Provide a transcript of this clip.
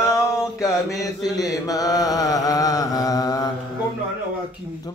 كمثل ما Gómìnà náà wá kí mi.